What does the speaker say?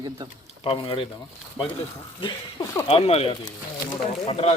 పాపను కడిగిద్దామా? బకెట్ వేసినా? అవును మరి అది పట్టరా.